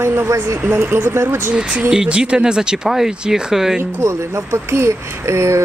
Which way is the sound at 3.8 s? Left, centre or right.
Right.